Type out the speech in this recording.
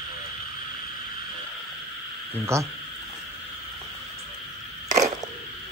Kim ka?